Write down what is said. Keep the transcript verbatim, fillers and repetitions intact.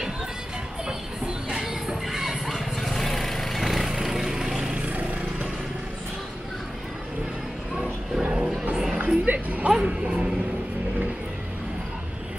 근데 아니.